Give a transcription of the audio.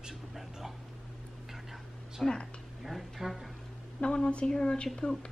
Super bad though. Caca. Sorry. Matt. You're caca. No one wants to hear about your poop.